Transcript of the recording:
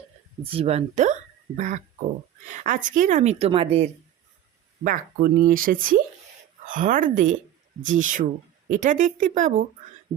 জীবন্ত বাক্য। আজকের আমি তোমাদের বাক্য নিয়ে এসেছি হর্দে যিশু। এটা দেখতে পাবো।